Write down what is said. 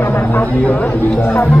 Hadir bisa.